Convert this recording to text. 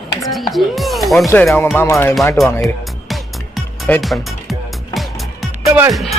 ஒரு நிமிஷம் இரு, அவங்க மாமா மாட்டுவாங்க, இரு, வெயிட் பண்ணு.